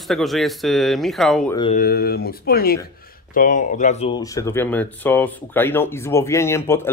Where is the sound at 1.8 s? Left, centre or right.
Left.